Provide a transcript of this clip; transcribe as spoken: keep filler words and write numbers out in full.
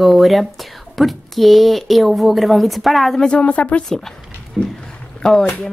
Agora, porque eu vou gravar um vídeo separado, mas eu vou mostrar por cima. Olha.